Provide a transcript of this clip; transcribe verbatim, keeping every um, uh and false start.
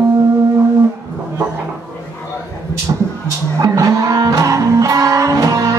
(no speech)